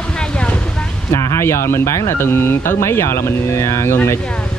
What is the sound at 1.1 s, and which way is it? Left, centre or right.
Speech, left.